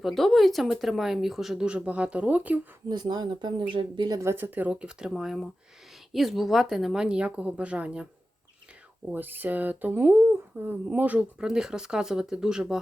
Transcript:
Подобаються, ми тримаємо їх уже дуже багато років. Не знаю, напевне, вже біля 20 років тримаємо. І збувати нема ніякого бажання. Ось, тому можу про них розказувати дуже багато.